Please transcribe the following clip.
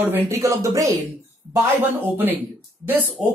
Ventricle of the brain by one opening. This